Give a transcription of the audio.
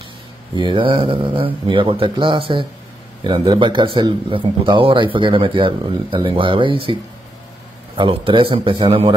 Y me iba a cortar clases. El Andrés Valcárcel la computadora, y fue que le metí al lenguaje BASIC. A los 13 empecé a enamorar.